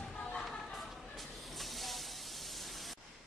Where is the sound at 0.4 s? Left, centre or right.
Centre.